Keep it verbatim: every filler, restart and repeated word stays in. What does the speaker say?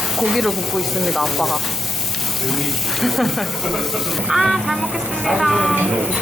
고기를 굽고 있습니다, 아빠가. 아, 잘 먹겠습니다.